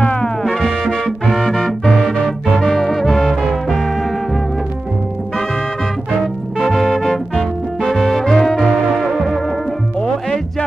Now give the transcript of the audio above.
O.